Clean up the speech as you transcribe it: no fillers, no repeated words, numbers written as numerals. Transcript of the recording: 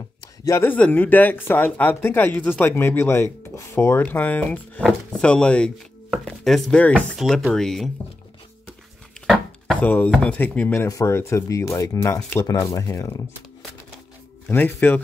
Yeah, this is a new deck, so I think I used this like maybe like 4 times. So like it's very slippery. So it's gonna take me a minute for it to be like not slipping out of my hands. And they feel